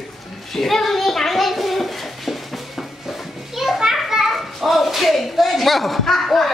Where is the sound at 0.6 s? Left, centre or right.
Centre.